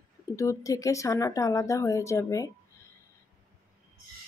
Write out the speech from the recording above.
দুধ থেকে ছানাটা আলাদা হয়ে যাবে।